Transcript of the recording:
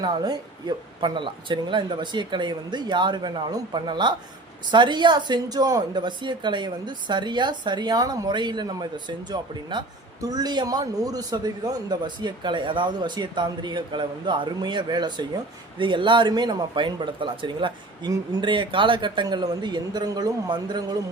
வேணாலும் பண்ணலாம். சரிங்களா? இந்த வசியக்கலையை வந்து யார் வேணாலும் பண்ணலாம். சரியாக செஞ்சோம், இந்த வசியக்கலையை வந்து சரியான முறையில் நம்ம இதை செஞ்சோம் அப்படின்னா துல்லியமாக 100% இந்த வசியக்கலை, அதாவது வசிய தாந்திரிக கலை வந்து அருமையாக வேலை செய்யும். இது எல்லாருமே நம்ம பயன்படுத்தலாம். சரிங்களா? இன்றைய காலகட்டங்களில் வந்து எந்திரங்களும் மந்திரங்களும்.